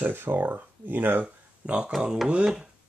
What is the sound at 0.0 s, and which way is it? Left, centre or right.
Speech, right.